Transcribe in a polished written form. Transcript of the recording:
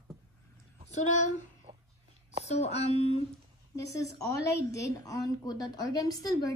So this is all I did on code.org. I'm still working.